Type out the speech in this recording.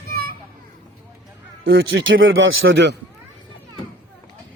3, 2, 1 başladı.